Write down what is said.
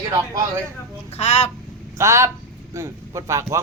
อยู่ดอกพ่อเอ้ย ครับ ครับเพิ่นฝากของ